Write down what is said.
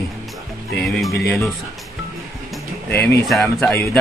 Temi Villaluz. Temi, salamat sa ayuda.